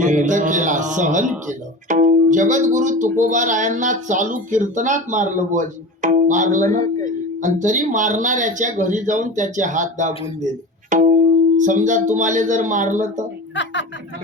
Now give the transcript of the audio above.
व्यक्त केला, सहन केलं. जगद्गुरु तुकोबा रायांना चालू कीर्तनात मारलं बुवाजी, मारलं ना, आणि तरी मारणाऱ्याच्या घरी जाऊन त्याचे हात दाबून दिले. समजा तुम्हाला जर मारलं तर?